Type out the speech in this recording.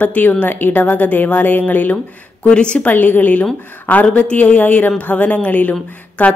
51 ഇടവക ദേവാലയങ്ങളിലും കുരിശുപള്ളികളിലും 65,000 ഭവനങ്ങളിലും.